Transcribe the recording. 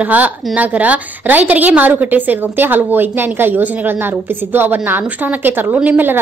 ನಗರ, ರೈತರಿಗೆ ಮಾರುಕಟ್ಟೆ ಸೇರಿದಂತೆ ಹಲವು ವೈಜ್ಞಾನಿಕ ಯೋಜನೆಗಳನ್ನು ರೂಪಿಸಿದ್ದು, ಅವನ್ನು ಅನುಷ್ಠಾನಕ್ಕೆ ತರಲು ನಿಮ್ಮೆಲ್ಲರ